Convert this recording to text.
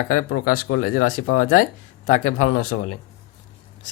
আকারে প্রকাশ করলে যে রাশি পাওয়া যায় তাকে ভগ্নাংশ বলে।